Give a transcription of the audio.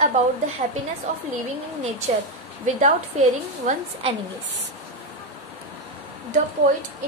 About the happiness of living in nature without fearing one's enemies. The poet